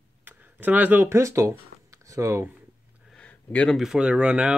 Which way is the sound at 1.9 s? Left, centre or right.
Right.